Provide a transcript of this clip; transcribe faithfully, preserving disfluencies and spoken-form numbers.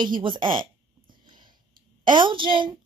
He was at. Elgin